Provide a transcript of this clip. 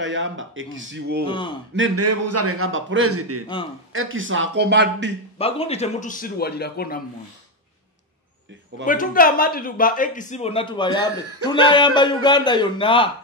Yamba ex wo. Ne neebuuza ne ngamba, president, ex akoma ddi? Bagundi, temutusiruwalirako nammwe. Bwe tugamba nti ba ex bonna tubayambe, tunayamba Uganda yonna.